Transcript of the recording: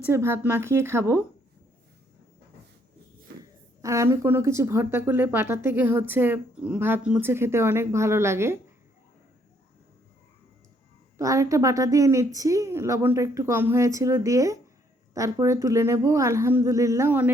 হচ্ছে ভাত মাখিয়ে খাবো। আর আমি কোনো কিছু ভর্তা করলে পাটা থেকে হচ্ছে ভাত মুছে খেতে অনেক ভালো লাগে। তো আরেকটা বাটা দিয়ে নিচ্ছি, লবণটা একটু কম হয়েছিল দিয়ে তারপরে তুলে নেব। আলহামদুলিল্লাহ অনেক।